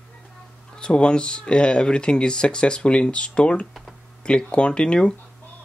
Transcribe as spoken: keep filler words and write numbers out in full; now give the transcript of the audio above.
So once uh, everything is successfully installed, click continue.